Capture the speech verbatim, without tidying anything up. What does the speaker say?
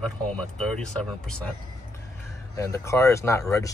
At home at thirty-seven percent, and the car is not registered.